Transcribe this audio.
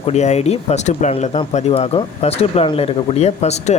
கூடிய ID first பிளானில் தான் பதிவாகும். ஃபஸ்ட்டு பிளானில் இருக்கக்கூடிய ஃபஸ்ட்டு